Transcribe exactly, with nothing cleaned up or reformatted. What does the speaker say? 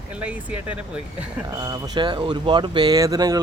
എല്ലാം ഈസി ആയിട്ട് തന്നെ പോയി. ആ, പക്ഷേ ഒരുപാട് വേദനകൾ.